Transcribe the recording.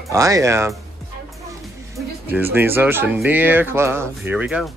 I am. Disney's Oceaneer Club. Here we go.